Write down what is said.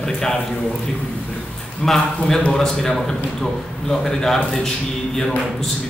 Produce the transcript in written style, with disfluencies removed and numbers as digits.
Precario equilibrio. Ma come allora speriamo che appunto le opere d'arte ci diano possibilità.